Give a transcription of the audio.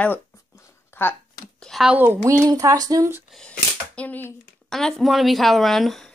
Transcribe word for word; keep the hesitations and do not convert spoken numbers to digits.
Halloween costumes. And, we, and I want to be Kylo Ren.